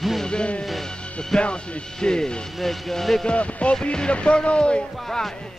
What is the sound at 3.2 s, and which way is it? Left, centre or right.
Speech, left.